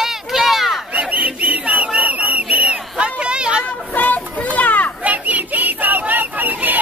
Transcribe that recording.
It clear. Refugees are welcome here. Okay, Say it clear. Refugees are welcome here.